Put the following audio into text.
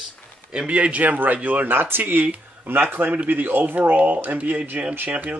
NBA Jam regular, not TE. I'm not claiming to be the overall NBA Jam champion.